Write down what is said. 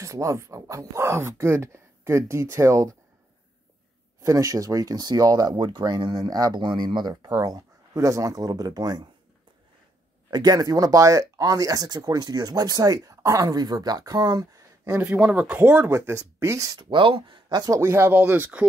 I love good detailed finishes where you can see all that wood grain and then abalone and mother of pearl. Who doesn't like a little bit of bling? Again, if you want to buy it on the Essex Recording Studios website, on Reverb.com. And if you want to record with this beast, well, that's what we have all those cool